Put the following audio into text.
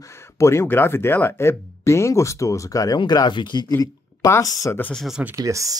Porém, o grave dela é bem gostoso, cara. É um grave que ele passa dessa sensação de que ele é